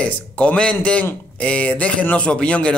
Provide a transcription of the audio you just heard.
Comenten, déjennos su opinión que